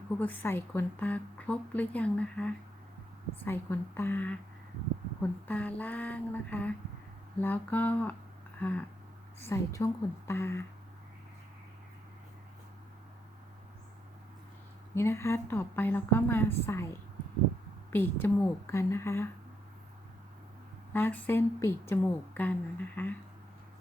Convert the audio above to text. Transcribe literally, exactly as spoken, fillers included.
ครูใส่ขนตาครบหรือยังนะคะ ใส่ขนตา ขนตาล่างนะคะ แล้วก็ ใส่ช่วงขนตา นี่นะคะ ต่อไปเราก็มาใส่ ปีกจมูกกันนะคะ ลากเส้นปีกจมูกกันนะคะ